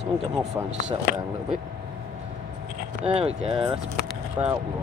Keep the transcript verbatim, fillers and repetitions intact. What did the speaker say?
I'll get my phone to settle down a little bit. There we go, that's about right.